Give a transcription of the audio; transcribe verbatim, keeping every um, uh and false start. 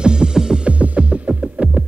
(no speech)